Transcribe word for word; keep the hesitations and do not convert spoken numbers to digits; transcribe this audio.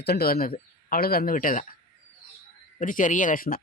എടുത്തോണ്ട് വന്നത്. അവൾ തന്നു വിട്ടതാണ് ഒരു ചെറിയ കഷ്ണം.